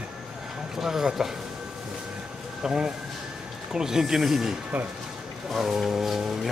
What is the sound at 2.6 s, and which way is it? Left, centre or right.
Speech, centre.